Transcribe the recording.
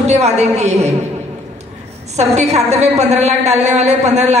झूठे वादे किए हैं। सबके खाते में 15 लाख डालने वाले 15 लाख।